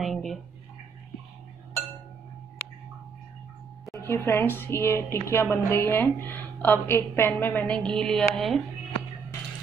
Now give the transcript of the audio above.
बनाएंगे। देखिए फ्रेंड्स, ये टिक्कियाँ बन गई हैं। अब एक पैन में मैंने घी लिया है।